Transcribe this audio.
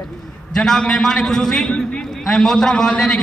جناب مهمان خصوصي ۽ محترم والدين.